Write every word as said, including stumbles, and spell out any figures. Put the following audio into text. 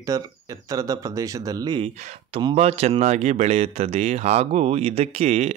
Metre ಎತ್ತರದ ಪ್ರದೇಶದಲ್ಲಿ ತುಂಬ ಚೆನ್ನಾಗಿ ಬೆಳೆಯುತ್ತದೆ ಹಾಗೂ ಇದಕ್ಕೆ.